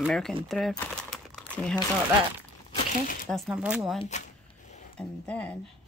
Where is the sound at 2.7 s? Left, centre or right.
Left.